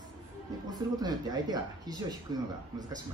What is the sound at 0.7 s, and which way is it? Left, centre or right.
Speech, centre.